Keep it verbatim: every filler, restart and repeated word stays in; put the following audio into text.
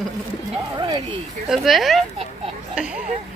Alrighty. Is it?